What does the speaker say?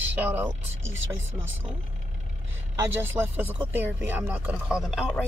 Shout out to East Race Muscle. I just left physical therapy. I'm not going to call them out right